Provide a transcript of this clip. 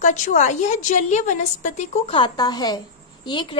कछुआ यह जलीय वनस्पति को खाता है। ये एक।